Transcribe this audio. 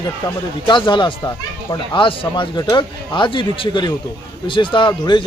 घटकामध्ये विकास झाला असता, पण आज समाज घटक आजही भिक्षेकरी होतो. विशेषतः धुळे.